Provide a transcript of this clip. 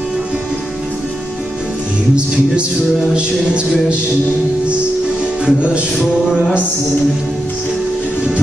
He was pierced for our transgressions, crushed for our sins.